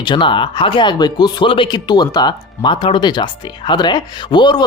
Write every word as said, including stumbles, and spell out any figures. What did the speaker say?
ಜನ ಹಾಗೆ ಆಗಬೇಕು, ಸೋಲ್ಬೇಕಿತ್ತು ಅಂತ ಮಾತಾಡೋದೇ ಜಾಸ್ತಿ. ಆದ್ರೆ ಓರ್ವ.